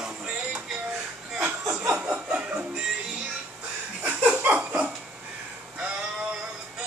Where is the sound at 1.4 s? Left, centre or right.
Centre.